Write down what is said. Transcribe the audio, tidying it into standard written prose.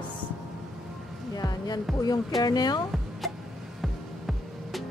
Yan po yung kernel.